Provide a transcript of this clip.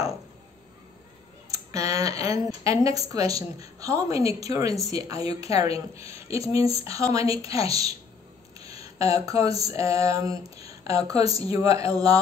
And next question, how many currency are you carrying? It means how many cash, cause you are allowed.